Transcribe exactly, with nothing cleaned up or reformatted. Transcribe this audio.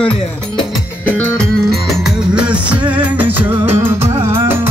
Öyle. Kıbrıs'ın çobanları.